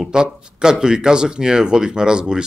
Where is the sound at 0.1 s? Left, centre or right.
Centre.